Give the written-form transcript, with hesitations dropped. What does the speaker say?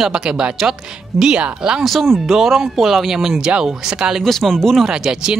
Nggak pakai bacot, dia langsung dorong pulaunya menjauh sekaligus membunuh Raja Qin.